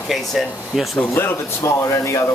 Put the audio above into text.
Case in. Yes, we A little bit smaller than the other.